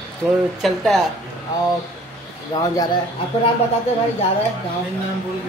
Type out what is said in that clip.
तो चलता है और गांव जा रहा है। आपका नाम बताते हैं भाई, जा रहा है गाँव।